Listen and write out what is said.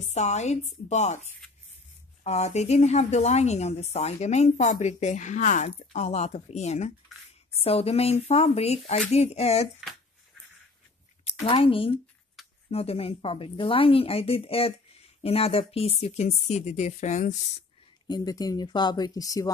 Sides, but they didn't have the lining on the side. The main fabric they had a lot of in. So the main fabric, I did add lining, not the main fabric, the lining, I did add another piece. You can see the difference in between the fabric. You see.